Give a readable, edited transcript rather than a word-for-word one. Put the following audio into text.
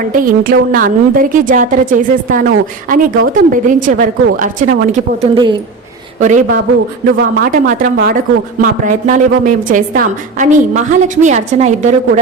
అంటే ఇంట్లో ఉన్న అందరికీ జాతర చేసేస్తాను అని గౌతమ్ బెదిరించే వరకు అర్చన వణికిపోతుంది. ఒరే బాబు, నువ్వు ఆ మాట మాత్రం వాడకు, మా ప్రయత్నాలేవో మేము చేస్తాం అని మహాలక్ష్మి అర్చన ఇద్దరు కూడా.